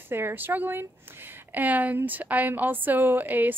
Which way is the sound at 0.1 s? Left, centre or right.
Right.